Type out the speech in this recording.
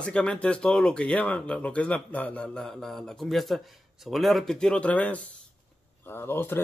Básicamente es todo lo que lleva, lo que es la cumbia esta. Se vuelve a repetir otra vez, a dos, tres.